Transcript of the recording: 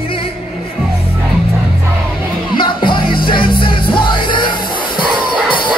My patience is waiting.